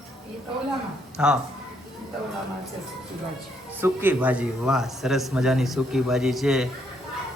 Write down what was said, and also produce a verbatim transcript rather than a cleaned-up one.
એ તવલામાં. હા. તવલામાં છે સૂકી ભાજી. સૂકી ભાજી, વાહ, સરસ મજાની સૂકી ભાજી છે.